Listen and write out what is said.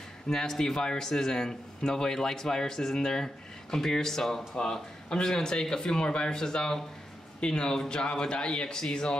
Nasty viruses, and nobody likes viruses in their computers, so I'm just gonna take a few more viruses out. You know, java.exe's all